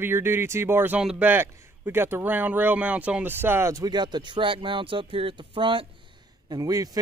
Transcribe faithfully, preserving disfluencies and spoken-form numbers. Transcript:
Heavier duty T-bars on the back. We got the round rail mounts on the sides. We got the track mounts up here at the front, and we